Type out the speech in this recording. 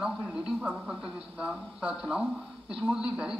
फिर leading power factor के साथ चलाऊं, स्मूथली वेरी।